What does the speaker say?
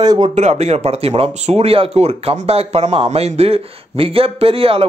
போற்று அப்படிங்கிற படத்தின் மூலம் சூர்யாவுக்கு ஒரு கம்பேக் படமாக அமைந்து மிகப்பெரிய அளவு.